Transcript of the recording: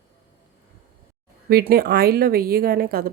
వీటిని ఆయిల్లో వెయ్యగానే.